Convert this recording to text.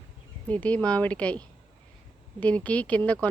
ఇది మామిడికాయ. దీనికి కింద.